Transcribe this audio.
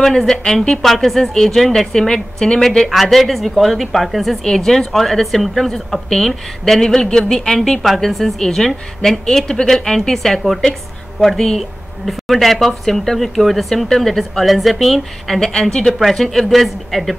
One is the anti-Parkinson's agent, that Sinemet, that either it is because of the Parkinson's agents or other symptoms is obtained, then we will give the anti-Parkinson's agent. Then atypical antipsychotics for the different type of symptoms to cure the symptom, that is olanzapine, and the antidepressant if there's a